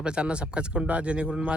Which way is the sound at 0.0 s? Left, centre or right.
Right.